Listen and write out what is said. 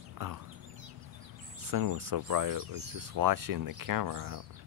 Oh, sun was so bright it was just washing the camera out.